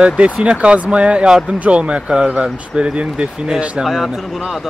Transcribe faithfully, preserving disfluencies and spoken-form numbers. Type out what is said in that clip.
Define kazmaya yardımcı olmaya karar vermiş. Belediyenin define Evet, işlemlerine. Hayatını buna adamış.